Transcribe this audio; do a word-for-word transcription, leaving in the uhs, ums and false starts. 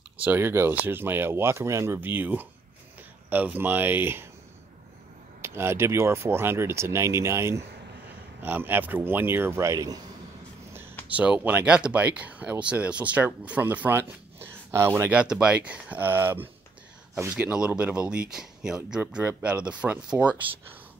So here goes. Here's my uh, walk around review of my uh, W R four hundred. It's a ninety-nine um, after one year of riding. So when I got the bike, I will say this. We'll start from the front. Uh, when I got the bike, um, I was getting a little bit of a leak, you know, drip, drip out of the front forks.